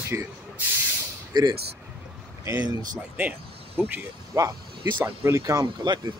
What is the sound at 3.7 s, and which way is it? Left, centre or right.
Speech, right.